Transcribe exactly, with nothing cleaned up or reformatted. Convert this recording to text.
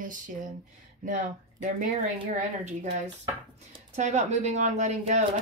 Miss you. No, they're mirroring your energy, guys. Tell you about moving on, letting go.